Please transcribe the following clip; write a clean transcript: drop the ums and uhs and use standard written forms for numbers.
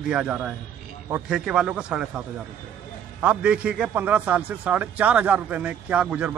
दिया जा रहा है और ठेके वालों का 7,500 रुपये। आप देखिए कि 15 साल से 4,500 रुपये में क्या गुजर।